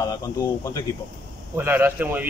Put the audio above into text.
Con tu equipo? Pues la verdad es que muy bien.